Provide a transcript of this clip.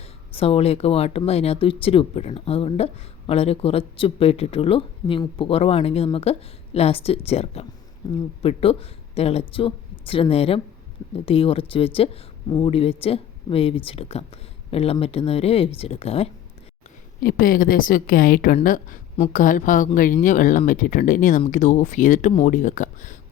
സവോളയൊക്കെ വാട്ടുമ്പോൾ അതിനകത്ത് ഇച്ചിരി ഉപ്പിടണം. അതുകൊണ്ട് വളരെ കുറച്ച് ഉപ്പേ ഇട്ടിട്ടുള്ളൂ. ഇനി ഉപ്പ് കുറവാണെങ്കിൽ നമുക്ക് ലാസ്റ്റ് ചേർക്കാം. ഉപ്പിട്ടു, തിളച്ചു. ഇച്ചിരി നേരം തീ കുറച്ച് വെച്ച് മൂടി വെച്ച് വേവിച്ചെടുക്കാം. വെള്ളം വറ്റുന്നവരെ വേവിച്ചെടുക്കാവേ. ഇപ്പോൾ ഏകദേശമൊക്കെ ആയിട്ടുണ്ട്. മുക്കാൽ ഭാഗം കഴിഞ്ഞ് വെള്ളം വറ്റിയിട്ടുണ്ട്. ഇനി നമുക്കിത് ഓഫ് ചെയ്തിട്ട് മൂടി വെക്കാം.